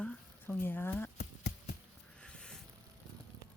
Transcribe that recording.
송이야.